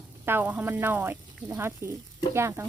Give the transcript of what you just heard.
เตาเฮามันน้อยแล้วเฮาสิย่างทั้ง